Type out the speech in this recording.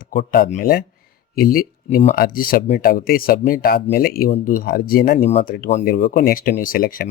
ಕೊಟ್ಟಾದಮೇಲೆ ಇಲ್ಲಿ ನಿಮ್ಮ ಅರ್ಜಿ ಸಬ್ಮಿಟ್ ಆಗುತ್ತೆ. ಈ ಸಬ್ಮಿಟ್ ಆದಮೇಲೆ ಈ ಒಂದು ಅರ್ಜಿನ ನಿಮ್ಮ ಹತ್ರ ಇಟ್ಕೊಂಡಿರಬೇಕು. ನೆಕ್ಸ್ಟ್ ನೀವು ಸೆಲೆಕ್ಷನ್.